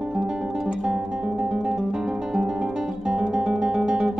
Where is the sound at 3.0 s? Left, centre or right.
Centre.